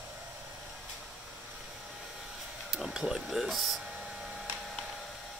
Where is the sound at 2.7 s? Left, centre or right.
Centre.